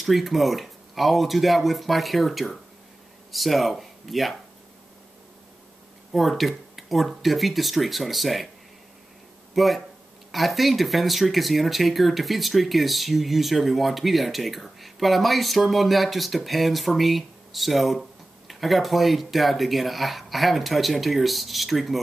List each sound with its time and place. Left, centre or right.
0.0 s speech: centre
6.1 s speech: centre
9.6 s speech: centre